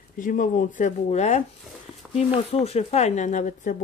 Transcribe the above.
Zimową cebulę. Mimo suszy fajna nawet cebula.